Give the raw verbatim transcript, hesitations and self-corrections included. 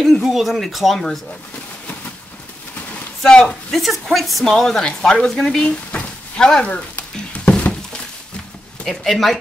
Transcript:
Even Googled how many kilometers look. So this is quite smaller than I thought it was gonna be. However, it, it might.